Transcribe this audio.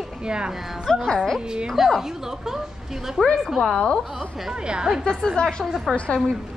Yeah. Yeah. So we'll see. Cool. Now, are you local? Do you live We're in Guelph. Oh, okay. Oh, yeah. Like, this is actually the first time we've